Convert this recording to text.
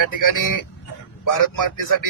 या ठिकाणी भारत मातेसाठी.